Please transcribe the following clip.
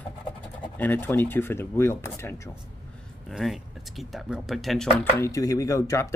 And a 22 for the real potential. All right, let's get that real potential on 22. Here we go. Drop